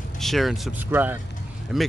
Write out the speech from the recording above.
Share and subscribe. And make